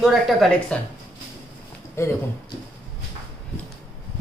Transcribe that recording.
সুন্দর একটা কালেকশন, এই দেখুন।